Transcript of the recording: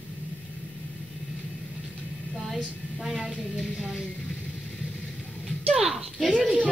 Guys, my eyes are getting tired. Duh!